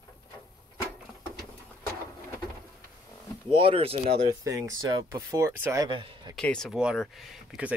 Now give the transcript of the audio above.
Water's another thing. So I have a case of water because I